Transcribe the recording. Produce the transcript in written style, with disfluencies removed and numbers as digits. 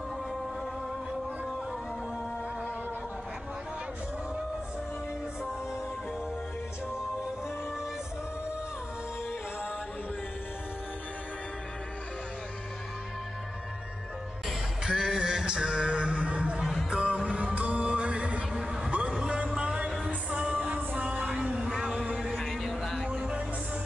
Thế trần tâm tôi bừng lên ánh sáng rạng ngời.